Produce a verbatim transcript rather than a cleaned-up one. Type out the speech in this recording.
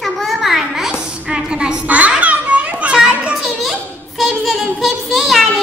Tabağı varmış arkadaşlar. Çarkı çevir, sebzeleri tepsiye yerleştir.